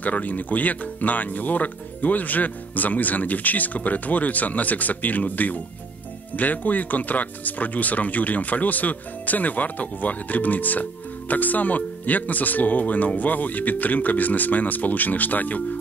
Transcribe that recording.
Кароліни Куєк на Анні Лорак, і ось вже замизгане дівчисько перетворюється на сексапільну диву, для якої контракт з продюсером Юрієм Фальосою – це не варта уваги дрібниця. Так само, як не заслуговує на увагу і підтримка бізнесмена Сполучених Штатів.